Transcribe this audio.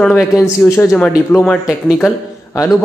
ત્રણ વેકેન્સીઓ છે, જેમાં ડિપ્લોમા ટેકનિકલ અનુભવ.